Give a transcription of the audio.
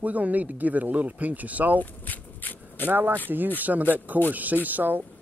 We're going to need to give it a little pinch of salt. And I like to use some of that coarse sea salt.